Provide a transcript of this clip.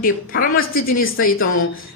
పరమస్థితిని సైతం.